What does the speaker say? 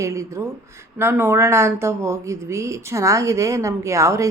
ಹೇಳಿದರು. ನಾವು ನೋಡೋಣ ಅಂತ ಹೋಗಿದ್ವಿ. ಚೆನ್ನಾಗಿದೆ. ನಮಗೆ ಯಾವ.